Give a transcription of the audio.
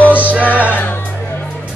Ocean.